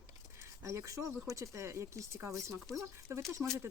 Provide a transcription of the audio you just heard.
Якщо ви хочете якийсь цікавий смак пива, то ви теж можете.